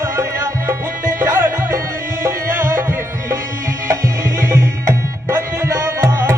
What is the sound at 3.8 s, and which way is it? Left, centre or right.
Music, right.